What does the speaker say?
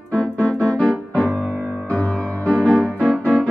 (no speech)